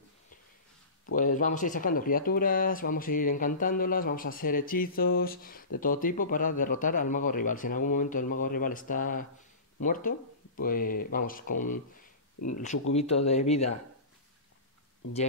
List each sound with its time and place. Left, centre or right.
1.1 s speech: left
12.4 s speech: left
12.9 s speech: centre